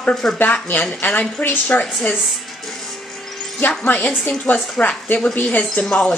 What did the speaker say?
For Batman, and I'm pretty sure it's his... Yep, my instinct was correct. It would be his Demolisher.